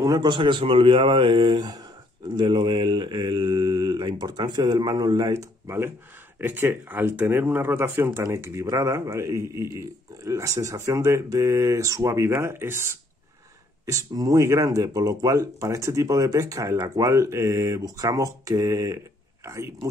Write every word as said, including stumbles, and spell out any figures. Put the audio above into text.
Una cosa que se me olvidaba de, de lo de la importancia del Mannok Light, ¿vale? Es que al tener una rotación tan equilibrada, ¿vale? Y, y, y la sensación de, de suavidad es, es muy grande, por lo cual para este tipo de pesca en la cual eh, buscamos que hay mucha